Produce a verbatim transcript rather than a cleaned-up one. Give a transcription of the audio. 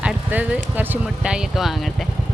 അടുത്തത് കുറച്ച് മിഠായിയൊക്കെ വാങ്ങട്ടെ.